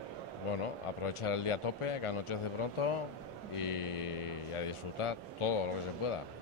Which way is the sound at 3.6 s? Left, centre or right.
Left.